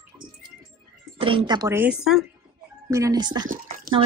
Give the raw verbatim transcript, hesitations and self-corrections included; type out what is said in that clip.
treinta por esa. Miren esta.